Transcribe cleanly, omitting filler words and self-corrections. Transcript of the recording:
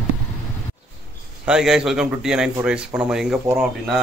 Hi guys, welcome to TN94 rides. இப்போ நம்ம எங்கே போகிறோம் அப்படின்னா,